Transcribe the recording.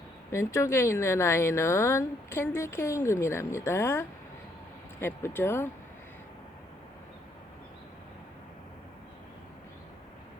왼쪽에 있는 아이는 캔디케인 금이랍니다. 예쁘죠?